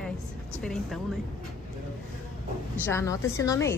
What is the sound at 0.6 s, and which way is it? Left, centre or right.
Speech, centre.